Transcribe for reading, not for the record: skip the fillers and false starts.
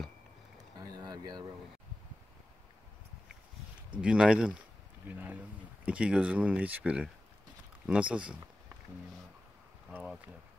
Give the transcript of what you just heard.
Aynen abi, gel buraya. Günaydın. Günaydın. İki gözümün hiçbiri. Nasılsın? İyiyim abi. Kahvaltı yap.